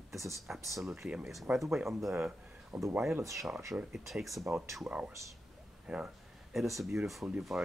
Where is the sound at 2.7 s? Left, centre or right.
Right.